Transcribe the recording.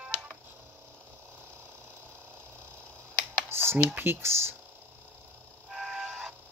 Sneak peeks.